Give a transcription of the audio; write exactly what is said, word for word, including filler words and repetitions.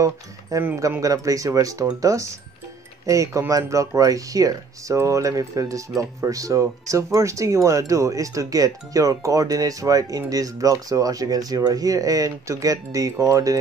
I'm, I'm gonna place a redstone dust, a command block right here. So let me fill this block first. So so first thing you wanna do is to get your coordinates right in this block. So as you can see right here, and to get the coordinates